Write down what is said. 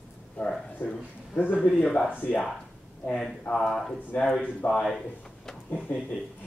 All right, so there's a video about CI, and it's narrated by.